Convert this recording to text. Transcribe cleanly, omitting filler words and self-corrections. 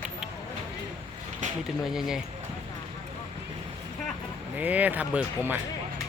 มีแต่หน่วยใหญ่ๆ นี่ทับเบิกผมอ่ะ